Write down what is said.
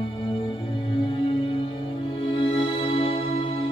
(no speech)